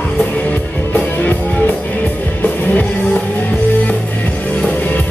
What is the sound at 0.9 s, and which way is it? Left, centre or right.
Music, left.